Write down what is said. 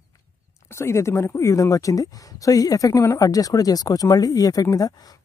So ఇదైతే మనకు ఈ విధంగా వచ్చింది. సో ఈ ఎఫెక్ట్ని మనం అడ్జస్ట్ కూడా చేసుకోవచ్చు. మళ్ళీ ఈ ఎఫెక్ట్ మీద